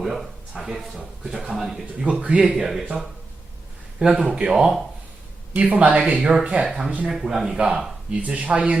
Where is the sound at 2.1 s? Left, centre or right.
Right.